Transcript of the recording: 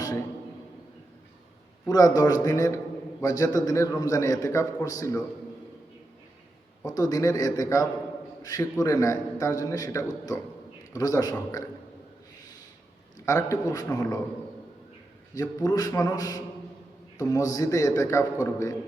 মাসে পুরা 10 দিনের বা যত দিনের রমজানে এতেকাফ করছিল অত দিনের এতেকাফ সে করে নেয়, তার জন্য সেটা উত্তম রোজা সহকারে। আরেকটি প্রশ্ন হলো যে পুরুষ মানুষ তো মসজিদে এতেকাফ করবে।